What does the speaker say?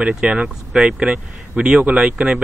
मेरे चैनल को सब्सक्राइब करें, वीडियो को लाइक करें।